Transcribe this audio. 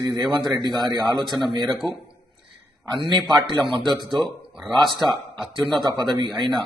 రేవంత్ రెడ్డి గారి ఆలోచన మేరకు అన్ని పార్టీల మద్దతుతో రాష్ట్ర అత్యున్నత పదవి అయిన